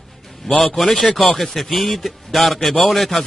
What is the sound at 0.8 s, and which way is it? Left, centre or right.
Speech, left.